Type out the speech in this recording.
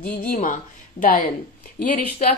जीजी माँ डायन। ये रिश्ता।